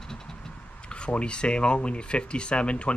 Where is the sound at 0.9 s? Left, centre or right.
Left.